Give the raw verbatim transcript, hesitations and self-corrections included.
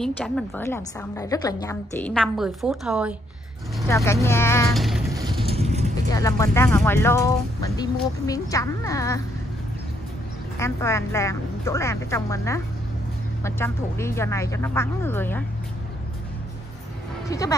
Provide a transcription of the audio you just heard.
Miếng tránh mình mới làm xong đây, rất là nhanh, chỉ năm mười phút thôi. Chào cả nhà. Bây giờ là mình đang ở ngoài lô, mình đi mua cái miếng tránh à, an toàn làm chỗ làm cho chồng mình á. Mình tranh thủ đi giờ này cho nó vắng người á. Khi các bạn.